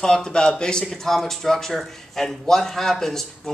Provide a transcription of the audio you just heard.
Talked about basic atomic structure and what happens when